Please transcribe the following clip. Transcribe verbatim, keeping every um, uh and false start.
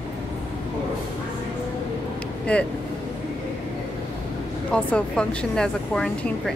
It also functioned as a quarantine for